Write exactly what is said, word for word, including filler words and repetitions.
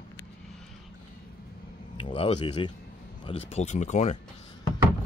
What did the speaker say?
Well, that was easy. I just pulled from the corner.